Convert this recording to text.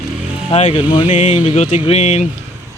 Hi, good morning, Bigote Green.